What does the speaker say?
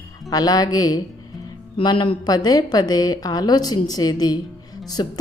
అలాగే మనం పదే పదే ఆలోచించేది సుప్త.